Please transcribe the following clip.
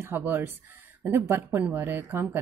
Hours வந்து work பண்ணுவார். Com.